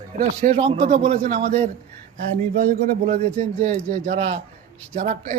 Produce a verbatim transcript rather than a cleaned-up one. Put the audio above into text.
এটা শেষ অঙ্ক তো বলেছেন আমাদের আহ, নির্বাচন করে বলে দিয়েছেন যে যে যারা যারা।